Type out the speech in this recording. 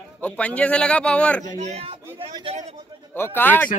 और पंजे से लगा पावर और काट।